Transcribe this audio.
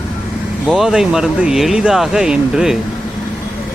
போதை மருந்து எளிதாக இன்று.